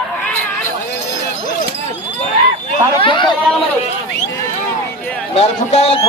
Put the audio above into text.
Sir, కేకలు వేయాలి మరి. మిరపకాయలు.